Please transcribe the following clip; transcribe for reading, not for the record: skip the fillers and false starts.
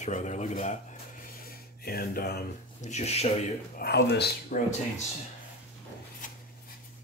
Throw there, look at that. And let me just show you how this rotates.